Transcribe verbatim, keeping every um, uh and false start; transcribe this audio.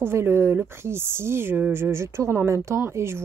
Trouver le, le prix ici, je, je, je tourne en même temps et je vous